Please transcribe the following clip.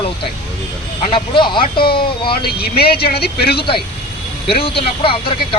అవుతాయి అన్నప్పుడు ఆటో వాళ్ళ ఇమేజ్ అనేది పెరుగుతాయి. పెరుగుతున్నప్పుడు అందరికీ.